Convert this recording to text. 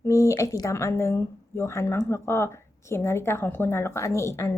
มีไอ้สีดำอันนึงโยฮันมั้งแล้วก็เข็มนาฬิกาของโคนันแล้วก็อันนี้อีกอัน